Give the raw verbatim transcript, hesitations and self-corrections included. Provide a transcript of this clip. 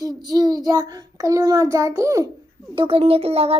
जीजा कल ना जाती तो करने के लगा।